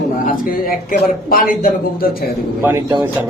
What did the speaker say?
না, আজকে একেবারে পানির দামে কবুতর ছেড়ে দেবো ভাই। পানির দামে।